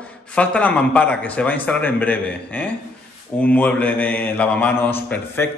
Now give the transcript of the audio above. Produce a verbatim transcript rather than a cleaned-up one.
Falta la mampara, que se va a instalar en breve, ¿eh? Un mueble de lavamanos perfecto.